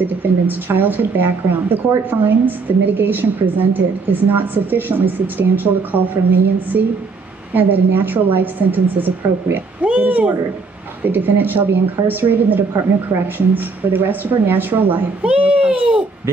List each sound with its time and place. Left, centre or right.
0.0 s a woman's voice: right
11.1 s a woman's voice: right
13.9 s a woman's voice: right
15.2 s a child's voice: right